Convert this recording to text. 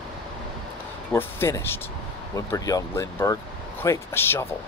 We're finished, whimpered young Lindbergh. Quick, a shovel.